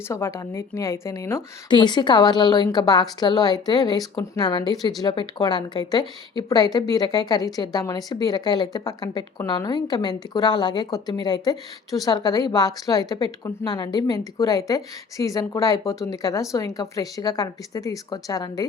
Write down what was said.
So వాటన్నిటిని అయితే నేను తీసి కవర్లలో ఇంకా బాక్స్లలో అయితే వేసుకుంటున్నానండి ఫ్రిడ్జ్లో పెట్టుకోవడానికి అయితే. ఇప్పుడైతే బీరకాయ కర్రీ చేద్దామనేసి బీరకాయలు అయితే పక్కన పెట్టుకున్నాను. ఇంకా మెంతికూర అలాగే కొత్తిమీర అయితే చూసారు కదా, ఈ బాక్స్లో అయితే పెట్టుకుంటున్నానండి. మెంతికూర అయితే సీజన్ కూడా అయిపోతుంది కదా, సో ఇంకా ఫ్రెష్గా కనిపిస్తే తీసుకొచ్చారండి.